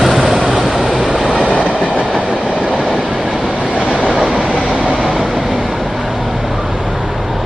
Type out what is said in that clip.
(no speech)